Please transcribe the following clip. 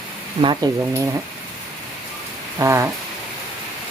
Mark จะอยู่ตรงนี้นะฮะ